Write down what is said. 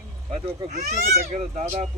ప్రతి ఒక్క గుడిసెకు దగ్గర దాదాపు.